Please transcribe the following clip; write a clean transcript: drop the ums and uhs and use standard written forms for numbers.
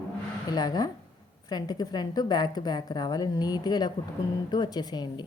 ఇలాగా ఫ్రంట్కి ఫ్రంట్, బ్యాక్కి బ్యాక్ రావాలి. నీట్గా ఇలా కుట్టుకుంటూ వచ్చేసేయండి.